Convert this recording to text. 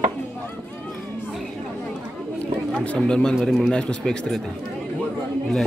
Em sampla man werim ol naispla spek stret ya.